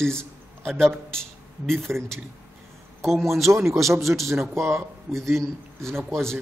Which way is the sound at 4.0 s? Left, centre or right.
Centre.